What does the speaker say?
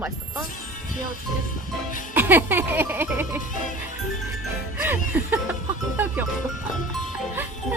맛있었다? 귀여워 죽겠어. 박력이 없어.